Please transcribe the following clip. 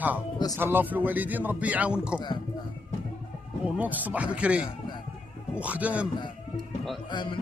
تهلاو في الوالدين، ربي يعاونكم. ونوض الصباح بكري وخدم.